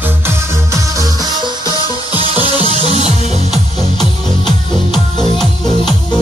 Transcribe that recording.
(no speech)